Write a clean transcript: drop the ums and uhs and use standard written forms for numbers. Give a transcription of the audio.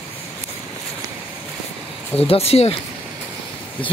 Also das hier ist